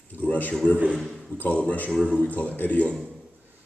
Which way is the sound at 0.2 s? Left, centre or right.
Left.